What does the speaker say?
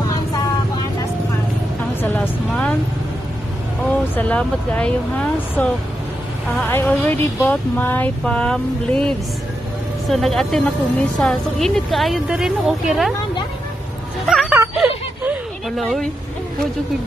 Sa kuan last month. Ah, sa last month. Oh, salamat kaayo ha. So, I already bought my palm leaves. So, nag-attend ako misa. So, init kaayo diri no? Okay ra? Ma'am, dali. Wala, oy. Wa jud ko'y.